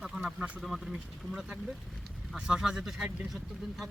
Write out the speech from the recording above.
তখন আপনার শুধুমাত্র মিষ্টি কুমড়া থাকবে। আর শশা যেহেতু 60 দিন 70 দিন থাকবে।